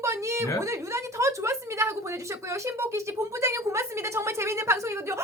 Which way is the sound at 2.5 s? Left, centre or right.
Right.